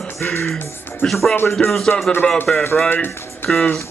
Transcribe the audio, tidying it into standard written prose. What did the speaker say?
We should probably do something about that, right? Because